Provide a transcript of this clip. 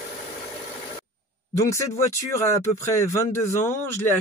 Donc cette voiture a à peu près 22 ans, je l'ai